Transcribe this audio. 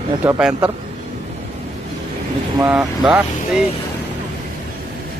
Ini ada Panther. Ini cuma Mbak.